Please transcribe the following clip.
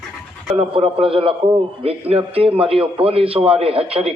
పుర ప్రజలకు విజ్ఞప్తి మరియు పోలీసు వారి హెచ్చరిక.